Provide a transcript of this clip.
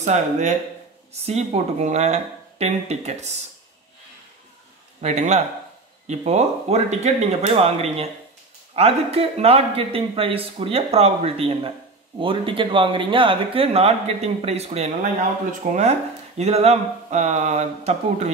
ஆகுது. சி போட்டுக்கோங்க, 10 டிக்கெட்ஸ், ரைட்டுங்களா? இப்போது ஒரு டிக்கெட் நீங்கள் போய் வாங்குறீங்க, அதுக்கு not getting ப்ரைஸ்க்குரிய probability என்ன? ஒரு டிக்கெட் வாங்குறீங்க, அதுக்கு not getting price கூடிய, நல்லா ஞாபகத்தில் வச்சுக்கோங்க, இதில் தான் தப்பு விட்டுருவீங்க.